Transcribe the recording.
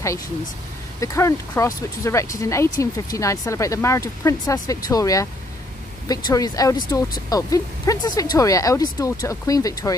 The current cross, which was erected in 1859 to celebrate the marriage of Princess Victoria, Victoria's eldest daughter, Princess Victoria, eldest daughter of Queen Victoria.